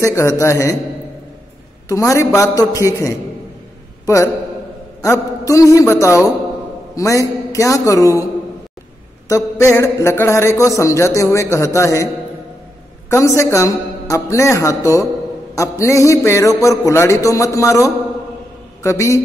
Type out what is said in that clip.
से कहता है, तुम्हारी बात तो ठीक है, पर अब तुम ही बताओ मैं क्या करूं? तब पेड़ लकड़हारे को समझाते हुए कहता है, कम से कम अपने हाथों अपने ही पैरों पर कुल्हाड़ी तो मत मारो। कभी।